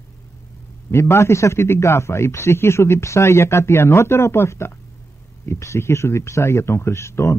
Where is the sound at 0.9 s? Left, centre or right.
Left.